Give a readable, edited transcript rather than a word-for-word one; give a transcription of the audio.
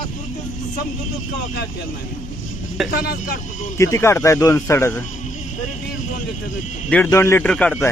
समजून दूध कवा काढलेलं नाही, थणाच काढतो दोन. किती काढताय दोन सडाचं? तरी 1.5-2 लिटर. 1.5-2 लिटर काढताय.